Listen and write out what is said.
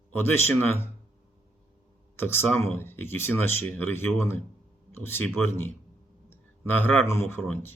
Одещина так само, як і всі наші регіони, у цій борні. На аграрному фронті.